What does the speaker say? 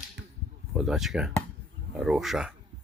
Подачка хороша.